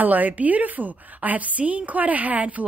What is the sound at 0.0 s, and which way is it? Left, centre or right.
A woman's voice, right.